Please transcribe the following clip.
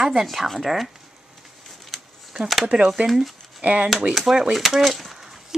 Advent calendar. I'm gonna flip it open and wait for it, wait for it.